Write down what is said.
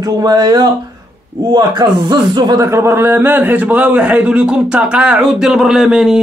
نتومايا وكززتوا في هذاك البرلمان حيت بغاو يحيدوا لكم التقاعد ديال البرلمانيين.